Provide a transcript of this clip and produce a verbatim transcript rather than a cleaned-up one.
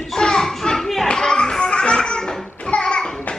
Should, should we adjust this?